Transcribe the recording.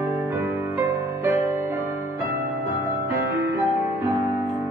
(no speech)